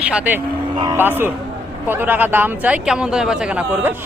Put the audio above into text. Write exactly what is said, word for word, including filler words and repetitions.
সাথে বাছুর কত টাকা দাম চাই, কেমন দামে বেচা কেনা করবে।